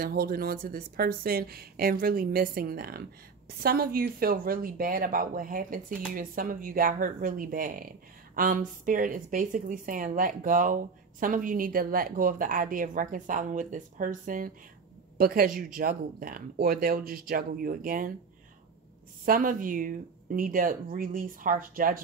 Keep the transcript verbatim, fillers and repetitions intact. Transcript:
And holding on to this person and really missing them. Some of you feel really bad about what happened to you, and some of you got hurt really bad. Um, Spirit is basically saying let go. Some of you need to let go of the idea of reconciling with this person because you juggled them, or they'll just juggle you again. Some of you need to release harsh judgment.